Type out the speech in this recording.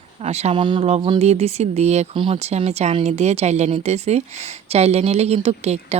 আর সামান্য লবণ দিয়ে দিছি। দিয়ে এখন হচ্ছে আমি চালনি দিয়ে চাইলে নিতেছি। চাইলে নিলে কিন্তু কেকটা